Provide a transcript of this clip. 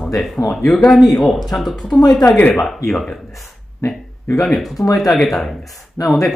ので、この歪みをちゃんと整えてあげればいいわけなんです。ね。歪みを整えてあげたらいいんです。なので、